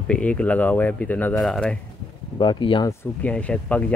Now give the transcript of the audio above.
पे एक लगा हुआ है अभी तो नज़र आ रहा है, बाकी यहाँ सूखे हैं शायद पक।